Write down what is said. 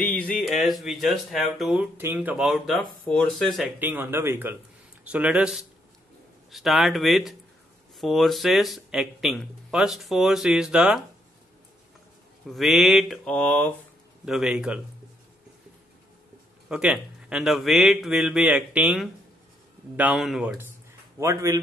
Easy, as we just have to think about the forces acting on the vehicle. So let us start with forces acting. First force is the weight of the vehicle. Okay, and the weight will be acting downwards. What will